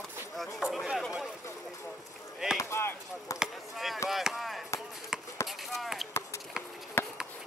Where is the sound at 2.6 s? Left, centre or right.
Left.